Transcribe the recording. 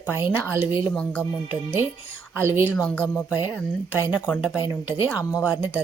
పైన అలివేలు మంగమ్మ ఉంటుంది. అలివేలు మంగమ్మ పైన కొండ పైన ఉంటుంది. అమ్మవారిని.